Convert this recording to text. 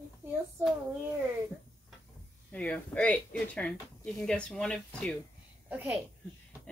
It feels so weird. There you go. All right, your turn. You can guess one of two. Okay.